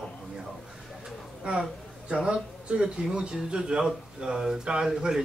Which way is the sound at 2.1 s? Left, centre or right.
Centre.